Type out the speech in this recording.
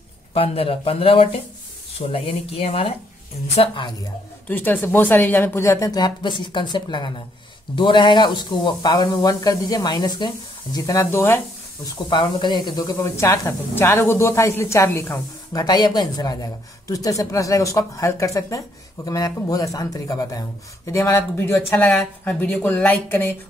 15, 15/16, यानी कि ये हमारा आंसर आ गया। तो इस तरह से बहुत सारे एग्जाम में पूछे जाते हैं। तो यहाँ पे बस इस कंसेप्ट लगाना है, 2 रहेगा उसको पावर में 1 कर दीजिए, माइनस के जितना 2 है उसको पावर में कर दीजिए, 2 के पावर 4 था तो 4 को 2 था इसलिए 4 लिखा हूँ, घटाइए आपका आंसर आ जाएगा। तो इस तरह से प्रश्न रहेगा उसको आप हल कर सकते हैं, क्योंकि मैंने आपको बहुत आसान तरीका बताया हूँ। यदि हमारा आपको वीडियो अच्छा लगा है, हमारे वीडियो को लाइक करें।